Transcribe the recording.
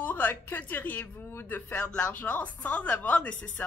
Que diriez-vous de faire de l'argent sans avoir nécessairement